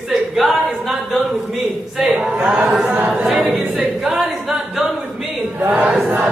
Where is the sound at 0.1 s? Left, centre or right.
Centre.